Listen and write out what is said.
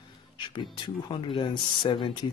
Should be 270.